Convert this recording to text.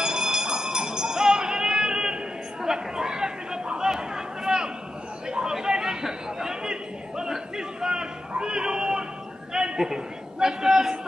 Dames en heren, het proces is op de dag komt eraan. Ik zou zeggen, geniet van het Giselaars duo en lekker.